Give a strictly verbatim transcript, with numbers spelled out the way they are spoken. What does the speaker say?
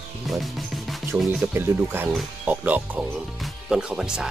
ว่า ช่วงนี้ก็เป็นฤดูกาลออกดอกของต้นข้าวพรรษา